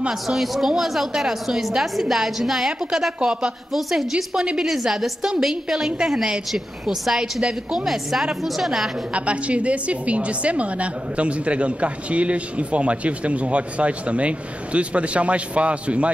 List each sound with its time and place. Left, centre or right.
0.1 s a woman's voice: centre
9.1 s a woman's voice: right